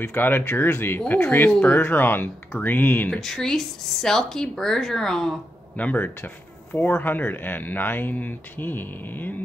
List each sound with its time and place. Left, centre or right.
0.1 s speech: left
3.2 s speech: centre
5.8 s speech: left